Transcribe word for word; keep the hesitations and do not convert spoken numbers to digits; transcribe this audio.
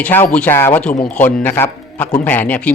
เช่าบูชาวัตถุมงคลนะครับพระขุนแผนเนี่ยพิมพ์